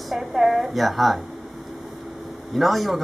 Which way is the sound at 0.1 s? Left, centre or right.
Centre.